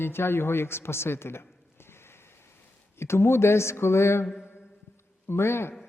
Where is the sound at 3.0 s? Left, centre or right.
Left.